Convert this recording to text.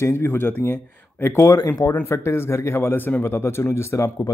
Change भी हो जाती हैं। एक और इम्पॉर्टेंट फैक्टर इस घर के हवाले से मैं बताता चलूँ, जिस तरह आपको।